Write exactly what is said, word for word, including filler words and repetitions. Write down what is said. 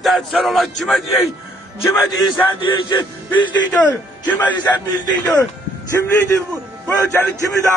Dərd olan kimə deyək? Kimə deyirsən deyir ki, bizlik deyil. Kimə deyirsən bizlik deyil. Kimlikdir bu? Bu ölkənin kimi?